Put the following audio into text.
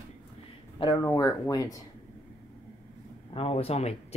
I don't know where it went. Oh, it's on my